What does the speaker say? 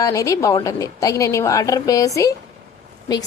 అనేది బాగుంటుంది. తగినన్ని వాటర్ వేసి మిక్స్.